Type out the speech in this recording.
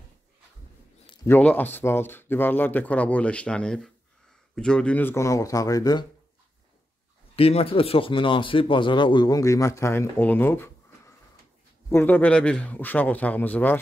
Yolu asfalt, divarlar dekorabo ilə işlənib. Bu gördüyünüz qonaq otağı idi. Qiyməti də çox münasib, bazara uyğun qiymət təyin olunub. Burada belə bir uşaq otağımız var.